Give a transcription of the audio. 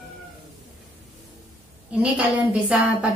Ini kalian bisa